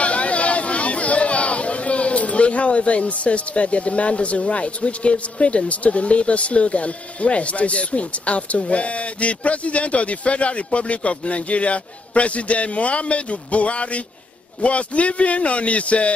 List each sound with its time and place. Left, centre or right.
0.0 s speech: left